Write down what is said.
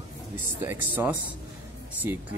This is the exhaust. See it.